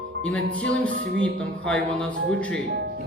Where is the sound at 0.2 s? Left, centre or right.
Centre.